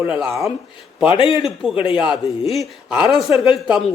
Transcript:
கொள்ளலாம். படையெடுப்பு கிடையாது. அரசர்கள் தம்